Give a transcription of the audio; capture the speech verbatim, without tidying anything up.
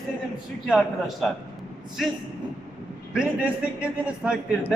İstediğim şu ki arkadaşlar, siz beni desteklediğiniz takdirde.